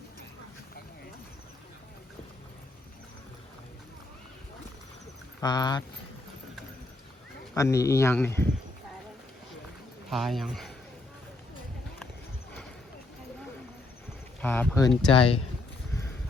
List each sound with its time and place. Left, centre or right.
5.4 s speech: centre
7.5 s speech: centre
10.1 s a man's voice: centre
14.4 s speech: centre
15.1 s speech: centre